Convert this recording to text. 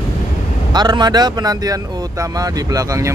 Armada penantian utama di belakangnya.